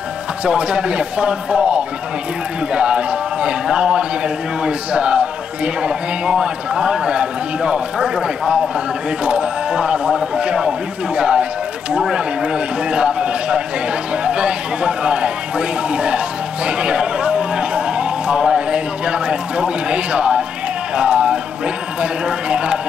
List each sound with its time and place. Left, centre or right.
0.5 s speech: right
10.0 s a man's voice: centre; by 16.2 s right
16.6 s a sound: right
22.0 s speech: right